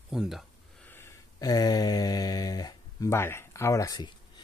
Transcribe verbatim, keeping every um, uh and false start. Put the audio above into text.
Un dos. Eh, vale, ahora sí.